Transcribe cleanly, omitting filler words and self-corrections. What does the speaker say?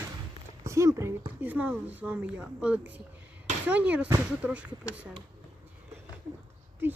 Всім привіт! І знову з вами я, Олексій. Сьогодні я розкажу трошки про себе.